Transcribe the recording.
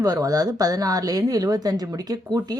வரும். அதாவது 16லேருந்து 75 முடிக்க கூட்டி.